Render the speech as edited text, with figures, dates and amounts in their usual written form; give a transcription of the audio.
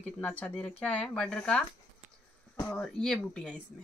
कितना अच्छा दे रखा है बॉर्डर का। और ये बूटियां इसमें।